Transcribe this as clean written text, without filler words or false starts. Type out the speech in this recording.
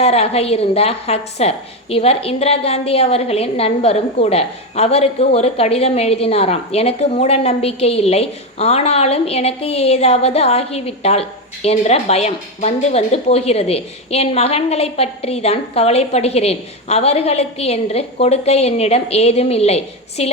இருந்த ஹக்சர், இவர் இந்திரா காந்தி அவர்களின் நண்பரும் கூட, அவருக்கு ஒரு கடிதம் எழுதினாராம். எனக்கு மூட நம்பிக்கை இல்லை, ஆனாலும் எனக்கு ஏதாவது ஆகிவிட்டால் என்ற பயம் வந்து வந்து போகிறது. என் மகன்களைப் பற்றி தான் கவலைப்படுகிறேன். அவர்களுக்கு என்று கொடுக்க என்னிடம் ஏதும் இல்லை. சில.